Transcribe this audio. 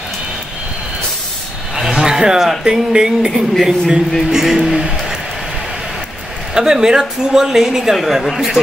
टिंग डिंग डिंग डिंग डिंग डिंग डिंग। अबे मेरा थ्रू बॉल नहीं निकल रहा है, कुछ तो।